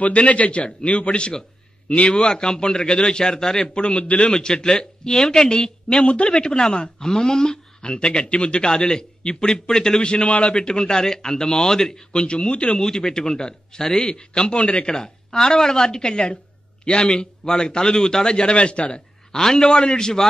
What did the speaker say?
పొద్దున్నే చచ్చాడు. నీవు పడుచుకో. నీవు ఆ కంపౌండర్ గదిలో చేరతారు. ఎప్పుడు ముద్దులు ముచ్చట్లే. ఏమిటండి, మేము ముద్దులు పెట్టుకున్నామా? అమ్మమ్మమ్మ, అంత గట్టి ముద్దు కాదులే. ఇప్పుడిప్పుడు తెలుగు సినిమాలో పెట్టుకుంటారే అంత మాదిరి కొంచెం మూతిలో మూతి పెట్టుకుంటారు. సరే, కంపౌండర్ ఎక్కడా? ఆడవాళ్ళ వార్డుకెళ్ళాడు. యామి, వాళ్ళకి తల దూవుతాడా, జడ వేస్తాడా? ఆండవాళ్ళు నిడిచి.